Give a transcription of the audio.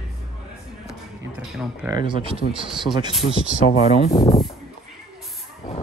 Entra aqui não perde as atitudes, suas atitudes te salvarão.